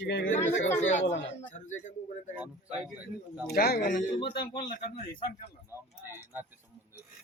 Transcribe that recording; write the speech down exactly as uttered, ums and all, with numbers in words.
काय? मतदान कोणाला करणार आहे सांग त्यांना. आमचे नातेसंबंध.